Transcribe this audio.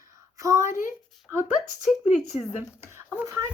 Fare, hatta çiçek bile çizdim. Ama fark